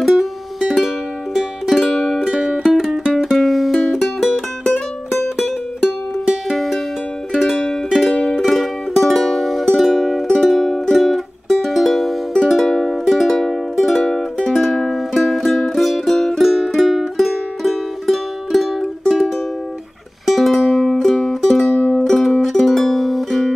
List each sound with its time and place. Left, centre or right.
0.0 s music: centre
6.5 s music: centre
8.1 s music: left
8.4 s music: centre
10.5 s music: centre
13.3 s music: centre
15.5 s music: centre
20.2 s music: centre
21.6 s music: centre
22.0 s music: centre